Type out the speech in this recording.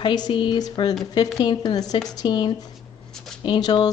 Pisces for the 15th and the 16th. Angels.